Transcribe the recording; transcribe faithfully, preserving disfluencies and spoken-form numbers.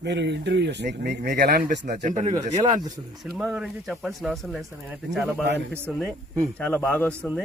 మీరు ఇంటర్వ్యూ చేస్తారు. మీకు మీకు మీకు ఎలా అనిపిస్తుంది అది చెప్పండి. ఎలా అనిపిస్తుంది? సినిమా గురించి చెప్పాల్సిన అవసరం లేదు సార్. నేనైతే చాలా బాగా అనిపిస్తుంది, చాలా బాగా వస్తుంది.